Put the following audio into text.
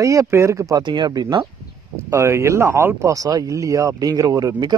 நிறைய பேருக்கு பார்த்தீங்க அப்படின்னா எல்லாம் ஆல் பாஸா இல்லையா அப்படிங்கிற ஒரு மிக